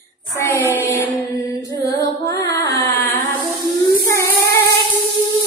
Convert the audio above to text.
Sen rửa hoa bút.